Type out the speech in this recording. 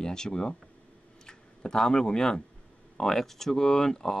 이해하시고요. 자, 다음을 보면 X축은